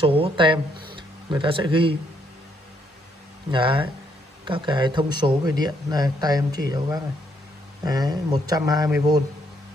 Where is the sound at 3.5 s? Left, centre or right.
Centre.